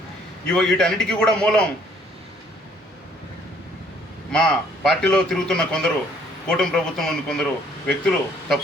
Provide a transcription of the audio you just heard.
వీటన్నిటికీ కూడా మూలం మా పార్టీలో తిరుగుతున్న కొందరు, కూటమి ప్రభుత్వంలోని కొందరు వ్యక్తులు తప్పు.